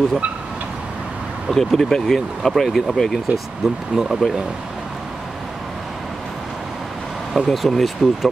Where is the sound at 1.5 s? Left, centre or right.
Centre.